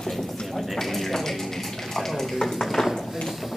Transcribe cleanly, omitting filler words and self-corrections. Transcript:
Okay, you see, when you're ingenious like that.